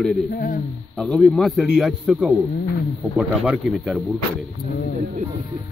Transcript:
کړی دی. هغه وی ما سړي حج څه کوو، خو په ټبر کې مې تربور کړی دی.